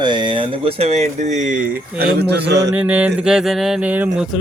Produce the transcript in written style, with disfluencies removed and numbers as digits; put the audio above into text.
అందుకోసం ఏంటిది? ఏ ముసలోని నేను ఎందుకైతేనే నేను ముసలి.